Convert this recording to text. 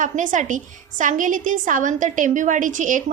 स्थापनेसाठी सांगलीतील सावंत टेंबीवाडीची एक.